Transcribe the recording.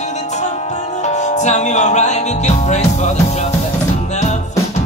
To the top by the time you arrive, you can brace for the drop, that's enough.